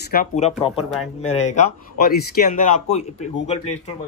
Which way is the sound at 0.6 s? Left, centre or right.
Centre.